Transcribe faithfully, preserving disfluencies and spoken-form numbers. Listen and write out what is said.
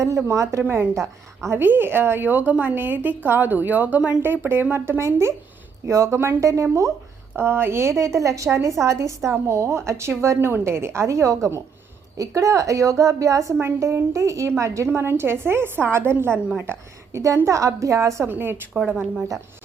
మాత్రమే అంట. అవి ఆ, యోగం అనేది కాదు. యోగం అంటే ఇప్పుడు ఏమర్థమైంది? యోగం అంటేనేమో ఆ, ఏదైతే లక్ష్యాన్ని సాధిస్తామో ఆ చివరిని ఉండేది, అది యోగము. ఇక్కడ యోగాభ్యాసం అంటే ఏంటి? ఈ మధ్యన మనం చేసే సాధనలు అనమాట. ఇదంతా అభ్యాసం, నేర్చుకోవడం అనమాట.